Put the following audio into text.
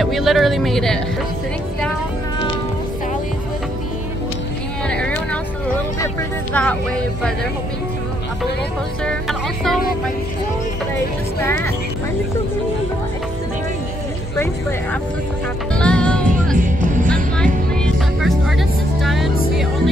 We literally made it. We're sitting down now. Sally's with me, and everyone else is a little bit further that way, but they're hoping to move up a little closer. And also, my mutual that I just met, my mutual gave me a little extra bracelet. I'm so, so happy. Hello, I'm Lively. The first artist is done. We only